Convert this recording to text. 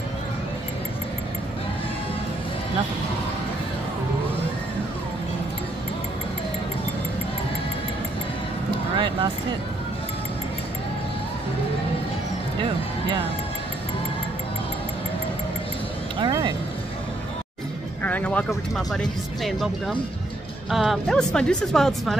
Nothing. All right, last hit. Ew, yeah. All right. All right, I'm going to walk over to my buddy who's playing bubblegum. That was fun. Deuces Wild's fun.